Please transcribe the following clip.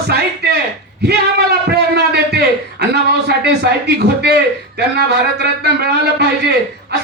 साहित्य ही आम्हाला प्रेरणा देते. अण्णाभाऊ साठे साहित्यिक होते, त्यांना भारतरत्न मिळालं पाहिजे.